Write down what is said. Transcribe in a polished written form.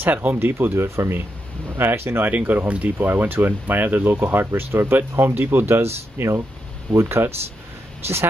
Had Home Depot do it for me. Actually, no, I didn't go to Home Depot. I went to my other local hardware store, but Home Depot does, you know, wood cuts. Just